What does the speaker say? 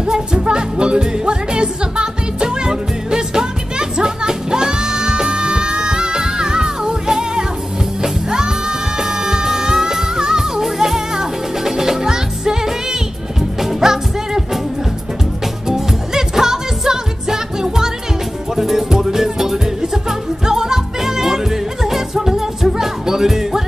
Left to right. What it is. What it is is I might be doing. What it is. This funky dance all night. Oh yeah. Oh yeah. Rock steady, rock steady, baby. Let's call this song exactly what it is. What it is, what it is, what it is. It's a funky know what I'm feeling. What it is. It's a hits from left to right. What it is. What